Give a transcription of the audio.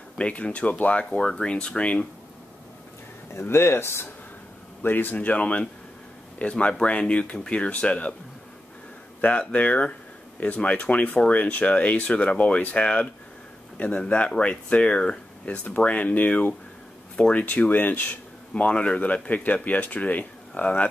Make it into a black or a green screen. And this, ladies and gentlemen, is my brand new computer setup. That there is my 24-inch Acer that I've always had, and then that right there is the brand new 42-inch monitor that I picked up yesterday.